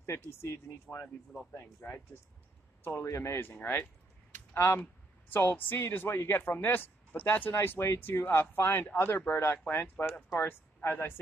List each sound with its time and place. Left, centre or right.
0.3 s speech: left
1.0 s speech: centre
1.5 s speech: left
4.6 s speech: left